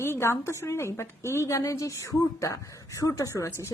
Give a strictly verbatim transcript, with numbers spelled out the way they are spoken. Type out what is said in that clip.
এই গান তো শুনি নাই, বাট এই গানের যে সুরটা সুরটা শুনেছি।